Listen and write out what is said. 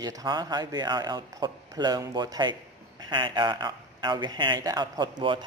Digital ហើយវាឲ្យ output ភ្លើង voltage high ឲ្យវា high ទៅ output voltage។